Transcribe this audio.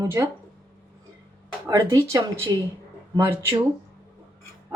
મુજબ, અડધી ચમચી મરચું.